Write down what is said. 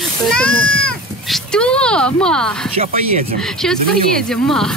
Поэтому... Что, ма? Сейчас поедем. Сейчас поедем, ма.